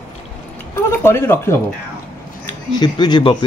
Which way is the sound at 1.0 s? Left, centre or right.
Centre.